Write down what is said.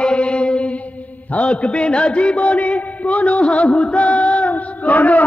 থাকবে না জীবনে কোনো হাহুতাশ, কোনো।